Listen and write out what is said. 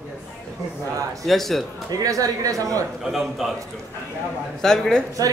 Yes sir. इकडे sir, इकडे समोर. साहेब इकडे. सर.